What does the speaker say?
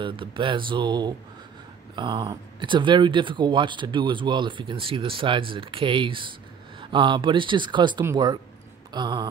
The bezel. It's a very difficult watch to do as well, if you can see the sides of the case. But it's just custom work.